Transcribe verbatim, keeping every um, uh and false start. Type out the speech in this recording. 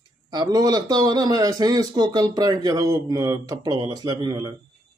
आप लोगों को लगता होगा ना मैं ऐसे ही इसको कल प्रैंक किया था, वो थप्पड़ वाला, स्लैपिंग वाला।